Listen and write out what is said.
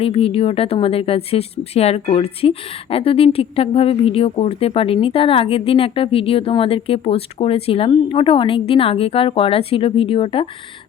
ভিডিওটা তোমাদের কাছে শেয়ার করছি। এতদিন ঠিকঠাকভাবে ভিডিও করতে পারিনি। তার আগের দিন একটা ভিডিও তোমাদেরকে পোস্ট করেছিলাম, ওটা অনেক দিন আগেকার করা ছিল ভিডিওটা।